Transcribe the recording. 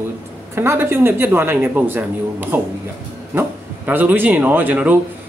ခဏတစ်ဖြုတ်နဲ့ပြတ်သွားနိုင်တဲ့ပုံစံမျိုးမဟုတ်ဘူးဗျနော်။ဒါဆိုလို့ရှိရင်တော့ကျွန်တော်တို့